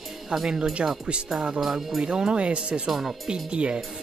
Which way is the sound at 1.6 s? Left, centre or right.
Centre.